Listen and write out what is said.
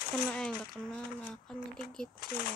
Kena, nggak kena. Nah kan jadi gitu ya.